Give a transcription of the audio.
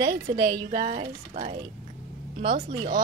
Day today, you guys. Like, mostly all.